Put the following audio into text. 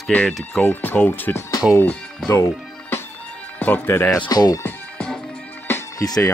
Scared to go toe to toe, though. Fuck that asshole. He say